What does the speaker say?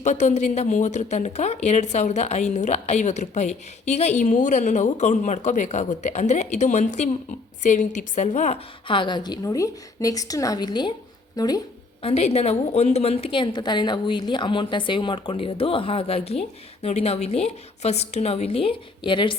21ರಿಂದ 30ರ ತನಕ 2550 ರೂಪಾಯಿ. ಈಗ ಈ ಮೂರನ್ನು ನಾವು ಕೌಂಟ್ ಮಾಡ್ಕೋಬೇಕಾಗುತ್ತೆ. ಅಂದರೆ ಇದು monthly saving tips ಅಲ್ವಾ, ಹಾಗಾಗಿ ನೋಡಿ. ನೆಕ್ಸ್ಟ್ ನಾವಿಲ್ಲಿ ನೋಡಿ, ಅಂದರೆ ಇದನ್ನ ನಾವು ಒಂದು ಮಂತ್ಗೆ ಅಂತ ತಾನೇ ನಾವು ಇಲ್ಲಿ ಅಮೌಂಟನ್ನ ಸೇವ್ ಮಾಡ್ಕೊಂಡಿರೋದು. ಹಾಗಾಗಿ ನೋಡಿ, ನಾವಿಲ್ಲಿ ಫಸ್ಟು ನಾವಿಲ್ಲಿ ಎರಡು.